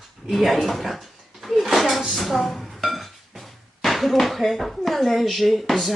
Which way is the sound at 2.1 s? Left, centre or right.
Centre.